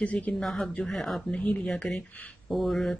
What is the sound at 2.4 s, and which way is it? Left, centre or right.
Mantra, centre.